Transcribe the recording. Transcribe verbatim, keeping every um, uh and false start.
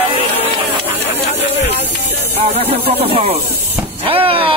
হ্যাঁ, দেখেন কত সহজ।